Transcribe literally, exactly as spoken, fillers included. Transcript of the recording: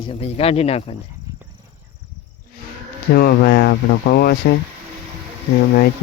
છે, પછી કાઢી નાખવાનું છે. જુઓ ભાઈ, આપણો કવો છે. એમાં.